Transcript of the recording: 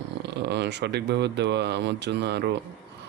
সঠিকভাবে দেওয়া আমার জন্য আরও।